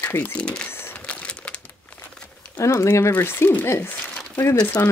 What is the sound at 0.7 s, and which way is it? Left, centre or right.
Crumpling, left.